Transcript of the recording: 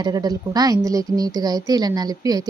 ఎర్రగడ్డలు కూడా ఇందులోకి నీట్గా అయితే ఇలా నలిపి అయితే.